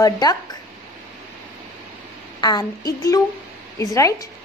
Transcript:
A duck, an igloo, is right.